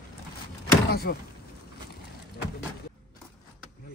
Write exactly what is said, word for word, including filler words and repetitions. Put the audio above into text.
আসো।